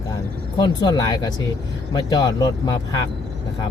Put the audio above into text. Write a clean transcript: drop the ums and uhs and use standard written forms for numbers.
การคนส่วนหลายก็สิมาจอดรถมาพักนะครับ